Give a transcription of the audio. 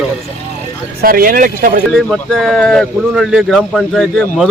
Sir, ಏನ್ ಹೇಳಕ್ ಇಷ್ಟಪಡ್ತೀರಿ? ಮತ್ತೆ ಕುಲುನಹಳ್ಳಿ ಗ್ರಾಮ ಪಂಚಾಯತಿ.